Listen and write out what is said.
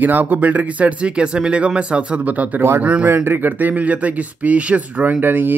लेकिन आपको बिल्डर की साइड से कैसे मिलेगा मैं साथ साथ बताते रहूंगा। अपार्टमेंट में एंट्री करते ही मिल जाता है कि spacious drawing dining.